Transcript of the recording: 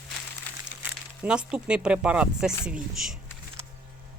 Наступний препарат — це свіч.